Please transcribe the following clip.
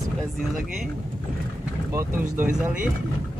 Os pezinhos aqui. Bota os dois ali.